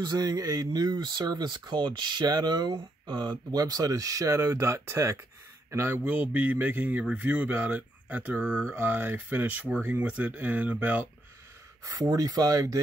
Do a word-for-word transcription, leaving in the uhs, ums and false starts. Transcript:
Using a new service called Shadow. Uh, the website is shadow dot tech, and I will be making a review about it after I finish working with it in about forty-five days.